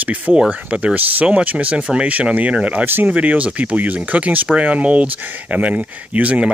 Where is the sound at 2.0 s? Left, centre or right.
Right.